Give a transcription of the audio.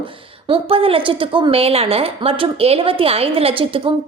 30 லட்சத்துக்கும் மேலான மற்றும் 75 லட்சத்துக்கும்.